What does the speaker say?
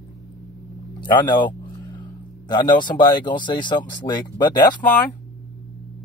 I know somebody gonna say something slick, but that's fine.